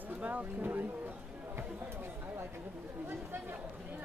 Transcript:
Balcony.